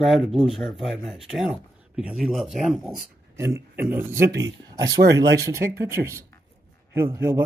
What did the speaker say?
Subscribe to Blues Heart 59's channel because he loves animals. And the Zippy, I swear he likes to take pictures. He'll.